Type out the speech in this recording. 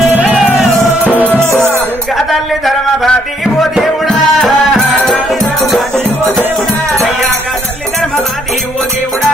దుర్గా తల్లి ధర్మభాతి ఓ దేవుడా, అయ్యా తల్లి ధర్మభాతి ఓ దేవుడా.